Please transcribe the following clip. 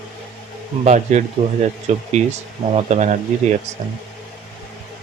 Budget 2024, Mamata Banerjee reaction.